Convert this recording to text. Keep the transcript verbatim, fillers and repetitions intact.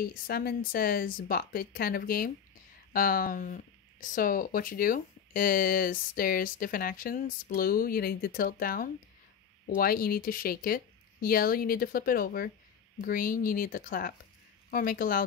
Simon Says Bop It kind of game. Um, so what you do is there's different actions. Blue, you need to tilt down. White, you need to shake it. Yellow, you need to flip it over. Green, you need to clap or make a loud